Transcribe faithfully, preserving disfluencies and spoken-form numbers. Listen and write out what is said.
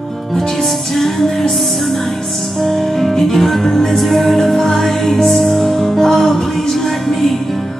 But you stand there so nice in your blizzard of ice. Oh, please let me.